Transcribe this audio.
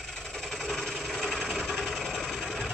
(no speech)